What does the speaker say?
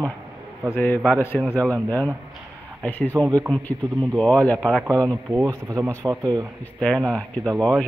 Fazer várias cenas dela andando. Aí vocês vão ver como que todo mundo olha, parar com ela no posto, fazer umas fotos externas aqui da loja.